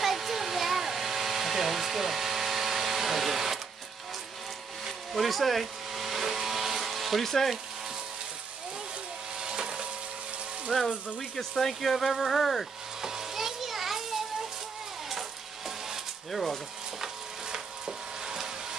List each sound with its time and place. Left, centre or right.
0.0 s hair dryer: centre
4.8 s vehicle: centre
7.2 s speech: centre
9.4 s wood: centre
10.7 s speech: centre
11.1 s speech: centre
13.0 s a sound: centre
15.0 s mechanisms: centre
17.5 s wood: centre